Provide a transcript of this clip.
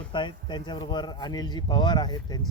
आहेत, त्यांच्याबरोबर अनिलजी पवार आहेत. त्यांचं.